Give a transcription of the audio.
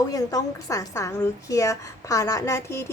ยังต้องสะสางหรือเคลียร์ภาระหน้าที่